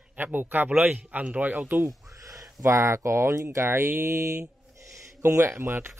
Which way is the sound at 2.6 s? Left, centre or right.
Right.